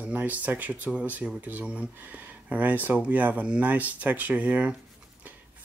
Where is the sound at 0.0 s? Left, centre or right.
Centre.